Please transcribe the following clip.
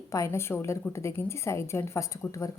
పైన షోల్డర్ కుట్టు దగ్గరించి side joint first కుట్టు వరకు.